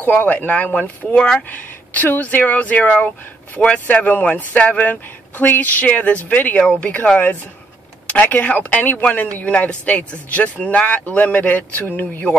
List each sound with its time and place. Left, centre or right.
0.0 s speech: left
1.5 s speech: left
3.8 s speech: left
8.1 s speech: left